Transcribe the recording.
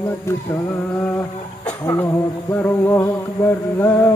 Salah. Allahu Akbar, Allahu Akbar, la.